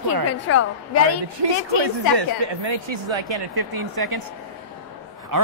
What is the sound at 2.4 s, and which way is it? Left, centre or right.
Speech, right.